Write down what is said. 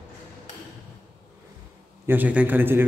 Gerçekten kaliteli.